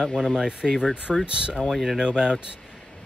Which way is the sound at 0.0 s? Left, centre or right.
Centre.